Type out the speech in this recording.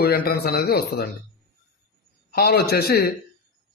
Entrance అనేది వస్తుందండి. Hall వచ్చేసి.